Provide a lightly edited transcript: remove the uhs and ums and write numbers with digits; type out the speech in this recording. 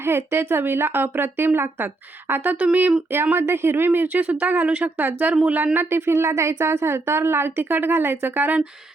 आहे ते चवीला अप्रतिम लागतात. आता तुम्ही यामध्ये हिरवी मिरचीसुद्धा घालू शकता. जर मुलांना टिफिनला द्यायचं असेल तर लाल तिखट घालायचं, कारण